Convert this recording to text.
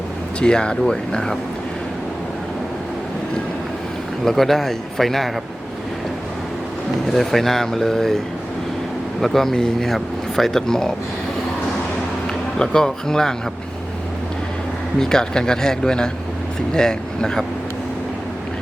GR ด้วยนะครับ แล้วก็ได้ไฟหน้าครับ นี่ได้ไฟหน้ามาเลย แล้วก็มีนี่ครับไฟตัดหมอก แล้วก็ข้างล่างครับ มีการ์ดกันกระแทกด้วยนะ สีแดงนะครับ